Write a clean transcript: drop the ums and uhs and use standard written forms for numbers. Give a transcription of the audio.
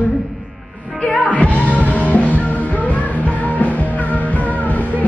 Your